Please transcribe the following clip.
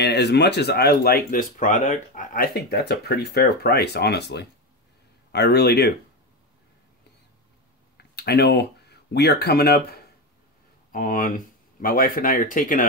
And as much as I like this product, I think that's a pretty fair price, honestly. I really do. I know we are coming up on, my wife and I are taking